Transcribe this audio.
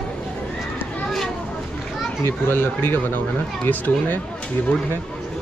ये पूरा लकड़ी का बना हुआ है ना, ये स्टोन है, ये वुड है।